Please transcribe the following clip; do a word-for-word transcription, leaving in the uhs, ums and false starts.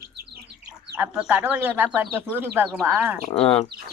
அப்போ கடவுள் என்ன பண்ணிட்ட சூரிய பகவான். ஆ.